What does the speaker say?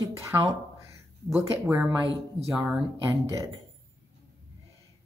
To count, look at where my yarn ended.